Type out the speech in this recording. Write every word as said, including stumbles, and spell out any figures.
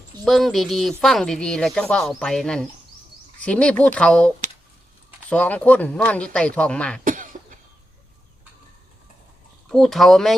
เบิ่งดีๆ ฟังดีๆ แล้วจังก็เอาไปนั่นสิมีผู้เฒ่าสองคนนอนอยู่ใต้ท้องมา ผู้เฒ่าแม่